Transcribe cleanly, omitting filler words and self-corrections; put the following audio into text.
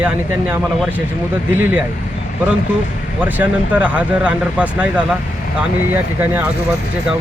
आणि त्यांनी आम्हाला वर्षाची मुदत दिलेली आहे, परंतु वर्षानंतर हा जर अंडरपास नाही झाला तर आम्ही या ठिकाणी आजूबाजूचे गाव.